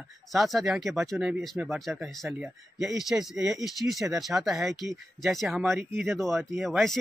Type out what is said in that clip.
साथ साथ यहाँ के बच्चों ने भी इसमें बढ़ चढ़ कर हिस्सा लिया। यह इस चीज़ से दर्शाता है कि जैसे हमारी ईदें दो आती है, वैसे।